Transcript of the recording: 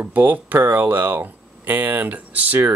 Both parallel and series.